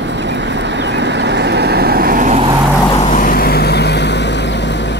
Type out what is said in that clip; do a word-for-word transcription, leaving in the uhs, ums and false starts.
(no speech)